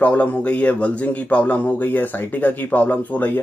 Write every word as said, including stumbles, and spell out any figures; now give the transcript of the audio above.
Problem हो गई है, बल्जिंग की प्रॉब्लम हो गई है, साइटिका की प्रॉब्लम हो रही है।